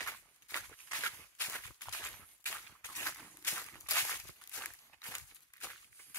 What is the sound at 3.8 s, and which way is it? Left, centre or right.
Walk, left.